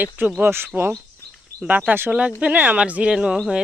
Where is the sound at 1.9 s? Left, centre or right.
Right; by 3.4 s centre.